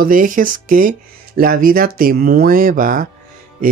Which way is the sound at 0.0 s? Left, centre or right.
Right.